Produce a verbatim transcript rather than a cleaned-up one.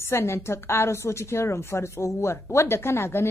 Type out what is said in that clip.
Sannan ta ƙaraso cikin rumfar tsohuwar wadda kana ganin.